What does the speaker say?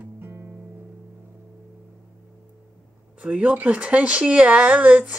For your potentiality.